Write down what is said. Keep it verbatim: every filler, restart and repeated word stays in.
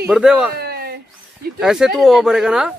बरदेवा ऐसे तू ओवर भरेगा ना।